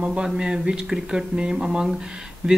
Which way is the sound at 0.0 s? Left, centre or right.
Right.